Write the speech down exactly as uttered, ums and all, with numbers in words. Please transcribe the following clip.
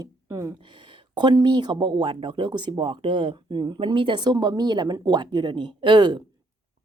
อืม คนมีเขาบ่อวดดอกเด้อกูสิบอกเด้ออืมมันมีแต่ซุมบ่มีแหละมันอวดอยู่เดี๋ยวนี้ เออ